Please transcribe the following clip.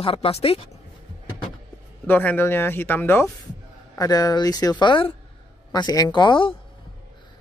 Hard plastik. Door handle-nya hitam doff, ada list silver, masih engkol.